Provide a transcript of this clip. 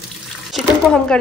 chicken को हम कर